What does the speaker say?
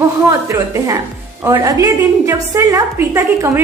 बहुत रोते हैं। और अगले दिन जब सरला प्रीता के कमरे